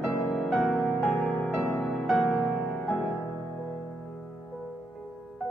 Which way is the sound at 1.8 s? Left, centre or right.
Centre.